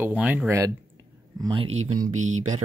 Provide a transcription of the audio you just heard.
The wine red might even be better.